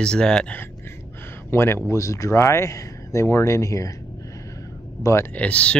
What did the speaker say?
Is that when it was dry, they weren't in here. But as soon